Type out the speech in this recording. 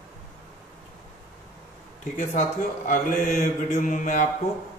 ठीक है साथियों, अगले वीडियो में मैं आपको